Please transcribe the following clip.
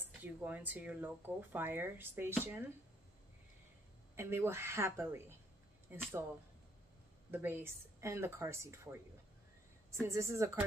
You go into your local fire station and they will happily install the base and the car seat for you. Since this is a car